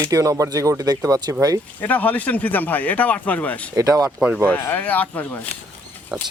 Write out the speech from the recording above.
দ্বিতীয় নম্বর যে গরুটি দেখতে পাচ্ছি ভাই, এটা হলস্টাইন ফ্রিজিয়ান ভাই, এটাও 8 মাস বয়স। এটাও 8 মাস বয়স। হ্যাঁ, 8 মাস বয়স। আচ্ছা।